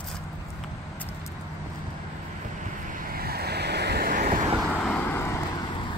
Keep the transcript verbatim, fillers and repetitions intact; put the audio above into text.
(no speech)